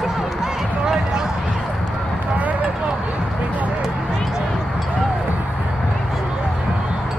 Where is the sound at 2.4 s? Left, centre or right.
Right.